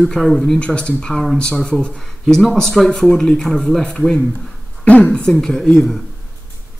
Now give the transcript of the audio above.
Foucault with an interest in power and so forth. He's not a straightforwardly kind of left-wing thinker either.